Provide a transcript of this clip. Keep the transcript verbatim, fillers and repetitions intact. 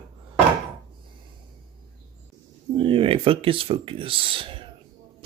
All right, focus, focus.